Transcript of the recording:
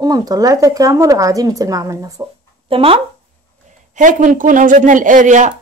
ومنطلع تكامل عادي مثل ما عملنا فوق. تمام؟ هيك بنكون أوجدنا ال area.